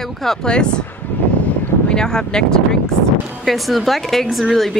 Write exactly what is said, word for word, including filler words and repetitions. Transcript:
Cable cart place. We now have nectar drinks. Okay, so the black eggs are really big.